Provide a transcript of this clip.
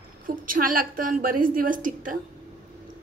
खूप छान लागतं आणि बरेच दिवस टिकतं.